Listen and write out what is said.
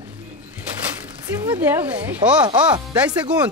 Se fudeu, velho. Ó, ó, 10 segundos.